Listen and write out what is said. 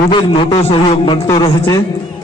ખૂબ જ મોટો સહયોગ મળતો રહે છે.